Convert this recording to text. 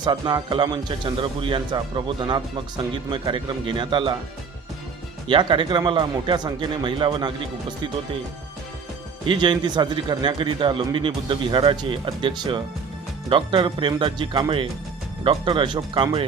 साधना कलामंच चंद्रपूर यांचा प्रबोधनात्मक संगीतमय कार्यक्रम घेण्यात आला. या कार्यक्रमाला मोठ्या संख्येने महिला व नागरिक उपस्थित होते. ही जयंती साजरी करण्याकरिता लुंबिनी बुद्ध विहाराचे अध्यक्ष डॉक्टर प्रेमदासजी कांबळे, डॉक्टर अशोक कांबळे.